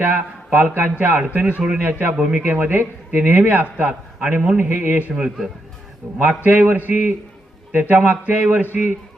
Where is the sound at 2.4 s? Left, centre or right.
Right.